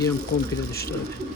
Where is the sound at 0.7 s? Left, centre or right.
Left.